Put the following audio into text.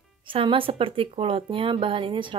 Sama seperti kulotnya, bahan ini